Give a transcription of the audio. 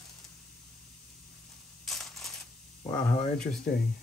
Wow, how interesting.